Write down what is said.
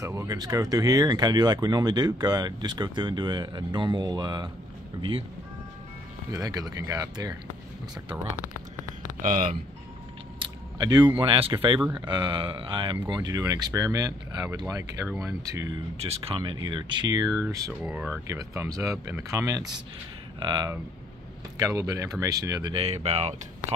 So we're gonna just go through here and kind of do like we normally do. Just go through and do a normal review. Look at that good looking guy up there. Looks like The Rock. I do want to ask a favor. I am going to do an experiment. I would like everyone to just comment either cheers or give a thumbs up in the comments. Got a little bit of information the other day about